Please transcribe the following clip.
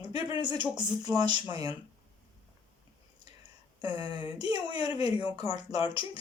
Birbirinize çok zıtlaşmayın diye uyarı veriyor kartlar. Çünkü